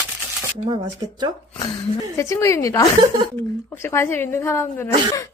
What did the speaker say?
정말 맛있겠죠? 제 친구입니다. 혹시 관심 있는 사람들은.